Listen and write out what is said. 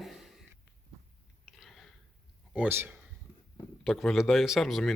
Ось. Так виглядає серп. Заміна.